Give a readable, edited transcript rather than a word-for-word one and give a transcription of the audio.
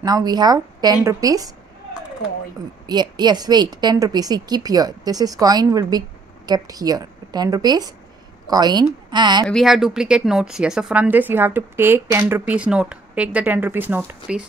Now we have 10 rupees. Coin. Yeah, yes, wait, 10 rupees. See, keep here. This is coin will be kept here. 10 rupees coin, and we have duplicate notes here. So from this you have to take 10 rupees note. Take the 10 rupees note, please.